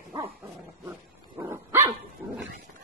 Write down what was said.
(no speech)